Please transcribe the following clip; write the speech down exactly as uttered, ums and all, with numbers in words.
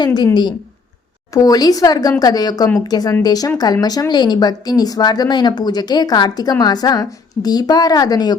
చెందింది. పోలీస్ వర్గం కథ యొక్క ముఖ్య సందేశం కల్మషం లేని భక్తి, నిస్వార్థమైన పూజకే కార్తీక మాస దీపారాధన.